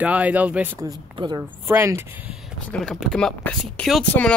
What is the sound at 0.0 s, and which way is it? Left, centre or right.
Speech, centre.